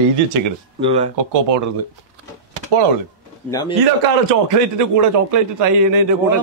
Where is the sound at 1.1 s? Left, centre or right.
Right.